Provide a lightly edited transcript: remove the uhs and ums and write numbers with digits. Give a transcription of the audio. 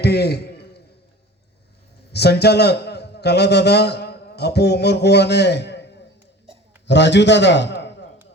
संचालक कलादादा, आपू उमरकुवाने राजू दादा.